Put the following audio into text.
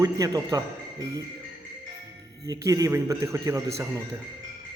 Тобто, який рівень би ти хотіла досягнути?